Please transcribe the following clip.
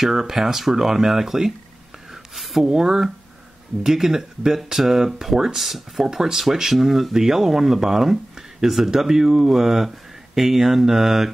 Share a password automatically. 4 gigabit ports, 4-port switch, and then the yellow one on the bottom is the WAN.